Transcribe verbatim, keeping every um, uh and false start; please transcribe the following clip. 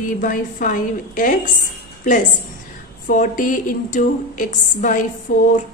By five x plus forty into x by four.